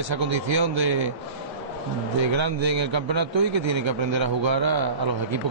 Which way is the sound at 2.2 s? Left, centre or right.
Right.